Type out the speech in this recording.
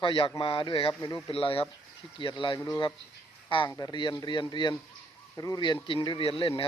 ค่อยอยากมาด้วยครับ ไม่รู้เป็นไรครับขี้เกียจอะไรไม่รู้ครับ อ้างแต่เรียนเรียนเรียน ไม่รู้เรียนจริงหรือเรียนเล่นนะครับ